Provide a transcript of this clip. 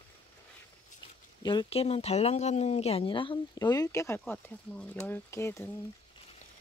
10개만 달랑 가는 게 아니라 한 여유있게 갈 것 같아요. 뭐 10개든.